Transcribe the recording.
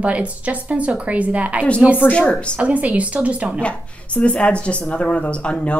But it's just been so crazy that there's no for sures. I was going to say, you still just don't know. Yeah. So this adds just another one of those unknowns.